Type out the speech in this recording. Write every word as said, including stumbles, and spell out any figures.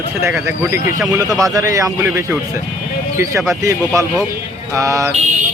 হচ্ছে দেখা যাক গুটি খিরসা। মূলত বাজারে এই আমগুলি বেশি উঠছে, খিরসাপাতি, গোপালভোগ আর।